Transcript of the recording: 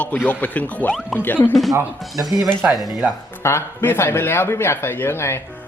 กูยกไปครึ่งขวดเมื่อกี้ เอาแล้วพี่ไม่ใส่ในนี้ล่ะ ฮะพี่ใส่ไปแล้วพี่ไม่อยากใส่เยอะไง